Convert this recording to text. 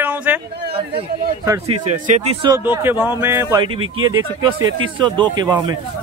गाँव से? सरसी से। 3702 के भाव में क्वालिटी बिकी है, देख सकते हो 3702 के भाव में।